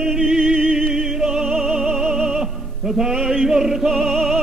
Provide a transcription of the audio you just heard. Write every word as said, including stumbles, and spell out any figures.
Lira dei mortali.